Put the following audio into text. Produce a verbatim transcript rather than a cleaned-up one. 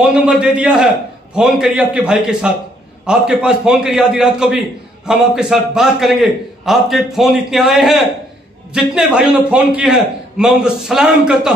Phone number दे दिया है, phone करिए आपके भाई के साथ, आपके पास फोन करिए आधी रात को भी, हम आपके साथ बात करेंगे। आपके फोन इतने आए हैं, जितने भाइयों ने फोन किए हैं मैं उनको सलाम करता हूं।